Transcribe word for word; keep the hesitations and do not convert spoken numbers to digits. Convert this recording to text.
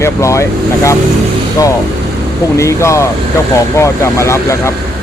รียบร้อยนะครับ ก็พรุ่งนี้ก็เจ้าของก็จะมารับแล้วครับ